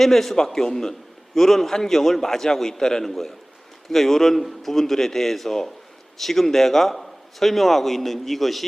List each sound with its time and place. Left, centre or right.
0.0 s a man's voice: centre
3.0 s a man's voice: centre